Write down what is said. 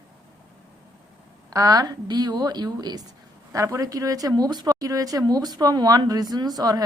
RDOUS। তারপরে কি রয়েছে? মুভস কি রয়েছে? Moves from one regions or.